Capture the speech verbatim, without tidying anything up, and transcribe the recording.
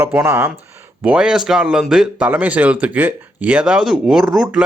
போனால் போயஸ் கார்டன்லேருந்து தலைமை செயலகத்துக்கு ஏதாவது ஒரு ரூட்டில்.